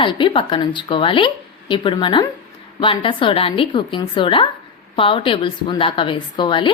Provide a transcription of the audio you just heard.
కలిపి పక్కన ఉంచుకోవాలి. ఇప్పుడు మనం వంట సోడా అండి, కుకింగ్ సోడా పావు టేబుల్ స్పూన్ దాకా వేసుకోవాలి.